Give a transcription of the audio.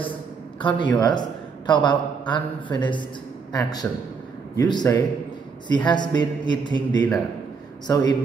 Continuous talk about unfinished action. You say she has been eating dinner. So in